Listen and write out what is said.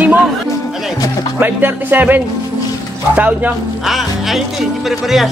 Minimum. 537. Sahod nyo? Ay, hindi pare-parehas.